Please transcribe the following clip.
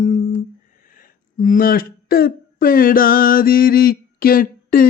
നഷ്ടപ്പെടാതിരിക്കട്ടെ.